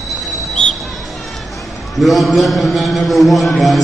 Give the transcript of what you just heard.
You're on deck on mat number 1, guys.